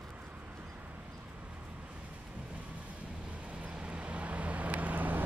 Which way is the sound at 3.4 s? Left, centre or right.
Centre.